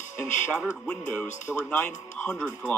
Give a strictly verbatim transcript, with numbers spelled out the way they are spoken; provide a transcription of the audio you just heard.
And shattered windows that were nine hundred kilometers.